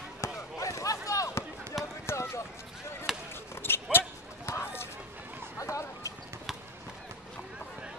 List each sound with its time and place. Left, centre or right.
0.2 s basketball bounce: left
1.7 s basketball bounce: centre
2.0 s run: left
3.1 s basketball bounce: centre
3.6 s dog: left
4.5 s a sound: left
5.6 s a sound: left